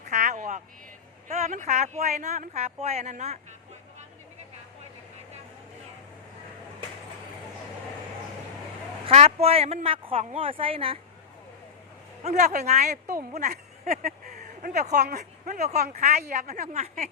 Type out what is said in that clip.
ขาออก แต่ว่ามันขาปล่อยเนาะมันขาปล่อยอันนั้นเนาะ ขาปล่อยอะมันมักของมอไซค์นะ บางเทื่อข่อยหงายตุ่มพุ่นน่ะ มันไปของขาเหยียบมันทำไง